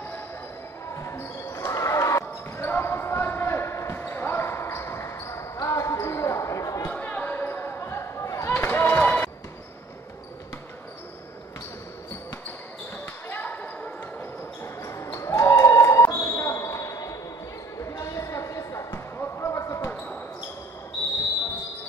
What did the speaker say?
Regina, nie skacz, nie skacz. No, odprowadź do końca.